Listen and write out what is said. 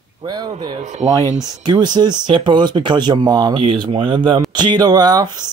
Well, there's lions, gooses, hippos, because your mom is one of them, giraffes.